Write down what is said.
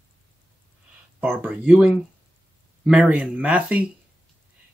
Barbara Ewing, Marion Mathie,